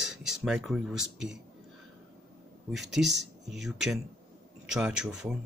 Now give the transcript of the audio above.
Is micro USB. With this you can charge your phone.